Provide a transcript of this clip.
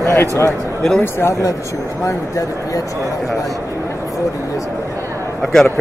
Italy. Right. Italy? I used to have leather shoes. Mine were Dead Pietro. That was like 40 years ago. I've got a pair.